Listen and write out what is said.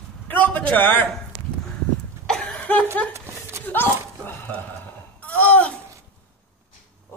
Get up a chair. Oh. Oh.